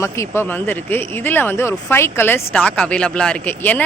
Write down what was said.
நமக்கு இப்போ வந்திருக்கு. இதில் வந்து ஒரு 5 கலர் ஸ்டாக் அவைலபிளாக இருக்குது. என்ன